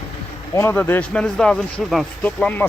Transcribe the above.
Ona da değişmeniz lazım. Şuradan stop lambası.